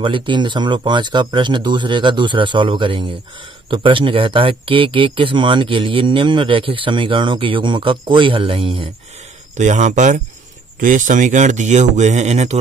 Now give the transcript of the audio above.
वाली 3.5 का प्रश्न दूसरे का दूसरा सॉल्व करेंगे। तो प्रश्न कहता है k के किस मान के लिए निम्न रैखिक समीकरणों के युग्म का कोई हल नहीं है। तो यहाँ पर जो ये समीकरण दिए हुए हैं इन्हें थोड़ा।